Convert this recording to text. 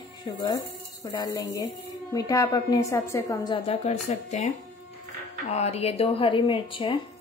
Sugar, इसको डाल लेंगे। मीठा आप अपने हिसाब से कम ज़्यादा कर सकते हैं। और ये 2 हरी मिर्च है।